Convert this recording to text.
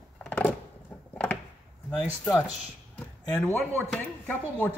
Nice touch. And one more thing, couple more